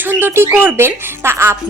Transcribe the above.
পছন্দটি করবেন তা।